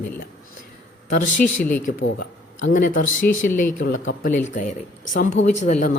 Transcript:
തർശീശിലേക്ക് പോകാം. അങ്ങനെ തർശീശിലേക്കുള്ള കപ്പലിൽ കയറി. സംഭവിച്ചതെല്ലാം.